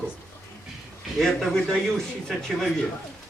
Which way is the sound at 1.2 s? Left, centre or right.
Centre.